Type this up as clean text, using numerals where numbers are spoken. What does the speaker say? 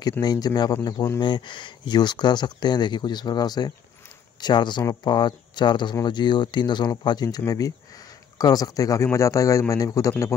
कितने इंच में आप अपने फ़ोन में यूज़ कर सकते हैं। देखिए कुछ इस प्रकार से 4.5, 4.0, 3.5 इंच में भी कर सकते हैं। काफ़ी मज़ा आता है गाइस। मैंने भी खुद अपने फ़ोन।